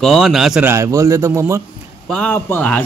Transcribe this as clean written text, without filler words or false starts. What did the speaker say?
कौन हंस रहा है बोल दे तो मम्मा, पापा।